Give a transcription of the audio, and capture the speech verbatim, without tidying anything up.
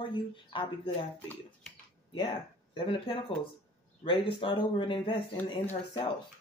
You, I'll be good after you. Yeah, Seven of Pentacles, ready to start over and invest in, in herself.